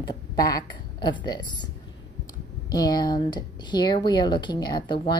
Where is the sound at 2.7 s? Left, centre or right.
Centre.